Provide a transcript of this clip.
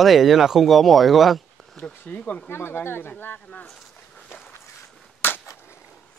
Có thể như là không có mỏi các bác. Được xí còn không bằng anh như này.